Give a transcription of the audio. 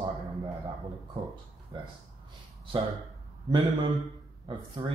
Slightly on there, that will have cut this. So minimum of 3.